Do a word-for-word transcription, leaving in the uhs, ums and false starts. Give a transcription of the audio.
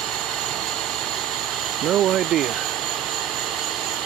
No idea.